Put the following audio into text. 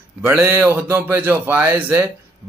बड़े ओहदों पे जो फायज है।